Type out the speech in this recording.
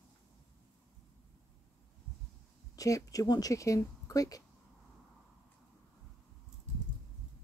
Chip, do you want chicken? Quick.